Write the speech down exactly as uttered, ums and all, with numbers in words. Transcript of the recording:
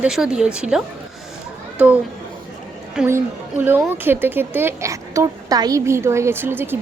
সন্দেশও দিয়েছিল। তো ওইগুলো খেতে খেতে এতটাই ভিড় হয়ে গেছিলো যে কি।